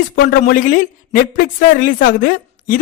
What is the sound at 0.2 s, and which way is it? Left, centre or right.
A man's voice, left.